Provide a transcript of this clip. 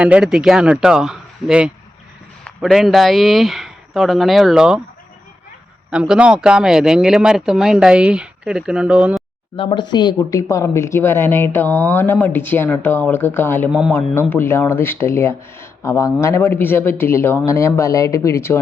എന്റെ അടുത്തേക്കാണ് കേട്ടോ. ദേ ഇവിടെ ഉണ്ടായി തുടങ്ങണേ ഉള്ളൂ. നമുക്ക് നോക്കാം ഏതെങ്കിലും മരത്തുമ്മ ഉണ്ടായി കെടുക്കണുണ്ടോന്ന്. നമ്മുടെ സിയക്കുട്ടി പറമ്പിലേക്ക് വരാനായിട്ട് ആന മടിച്ചാണ് കേട്ടോ. അവൾക്ക് കാലുമ്മ മണ്ണും പുല്ലാവണത് ഇഷ്ടമില്ല. അപ്പം അങ്ങനെ പഠിപ്പിച്ചാൽ പറ്റില്ലല്ലോ. അങ്ങനെ ഞാൻ ബലമായിട്ട് പിടിച്ചു.